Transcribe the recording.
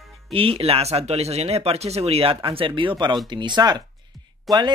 Y las actualizaciones de parche de seguridad han servido para optimizar. ¿Cuál